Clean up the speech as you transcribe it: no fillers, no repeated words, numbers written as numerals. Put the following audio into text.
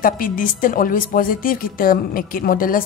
Tapi distance always positive, kita make it modulus.